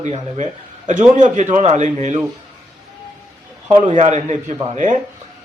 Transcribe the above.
တွေကလည်းပဲအကျိုးမြတ်ဖြစ်ထွန်းလာလိမ့်မယ်လို့ဟောလို့ရတဲ့နှစ်ဖြစ်ပါတယ်။